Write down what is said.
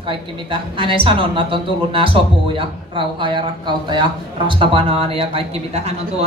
Kaikki mitä hänen sanonnat on tullut, nämä sopuu ja rauhaa ja rakkautta ja rastabanaani ja kaikki mitä hän on tuonut.